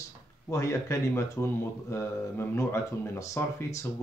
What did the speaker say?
وهي كلمة ممنوعة من الصرف.